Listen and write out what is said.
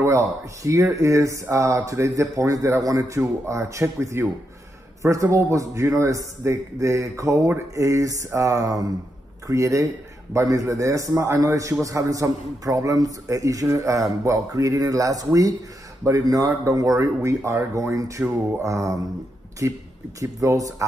Well, here is today the points that I wanted to check with you. First of all, was, you know, the code is created by Ms. Ledesma. I know that she was having some problems, creating it last week, but if not, don't worry, we are going to keep those.